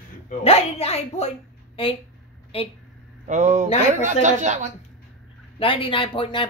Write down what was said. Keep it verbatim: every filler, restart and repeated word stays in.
ninety-nine point eight eight. Oh, better not touch that one. ninety-nine point nine.